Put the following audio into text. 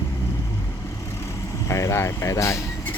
ไปได้ไปได้